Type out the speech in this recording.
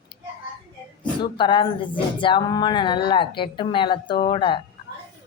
சூப்பராக இருந்துச்சு. ஜம்முன்னு நல்லா கெட்டு மேளத்தோட.